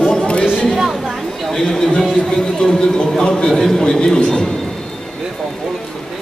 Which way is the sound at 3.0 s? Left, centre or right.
Left.